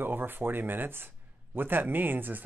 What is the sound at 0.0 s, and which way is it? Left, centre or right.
Speech, right.